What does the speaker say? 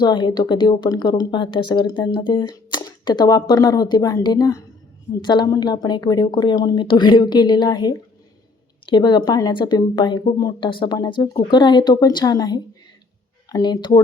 जो आहे तो कधी ओपन करून पाहते असं, कारण त्यांना ते ते आता वापरणार होते भांडे ना. चला म्हटलं आपण एक व्हिडिओ करूया म्हणून मी तो व्हिडिओ केलेला आहे. हे बघा, पाण्याचा पिंप आहे, खूप मोठा असा पाण्याचा कुकर आहे, तो पण छान आहे. आणि थोडं.